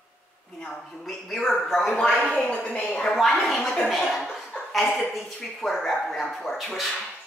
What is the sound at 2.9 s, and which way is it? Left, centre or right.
A woman's voice, centre.